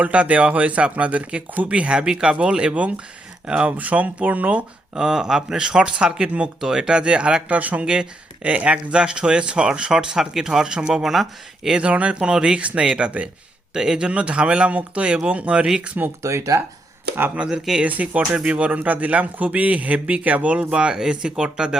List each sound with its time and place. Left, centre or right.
0.0 s speech: right
4.9 s speech: centre
11.7 s speech: right
16.2 s speech: right
17.3 s speech: centre
17.8 s speech: right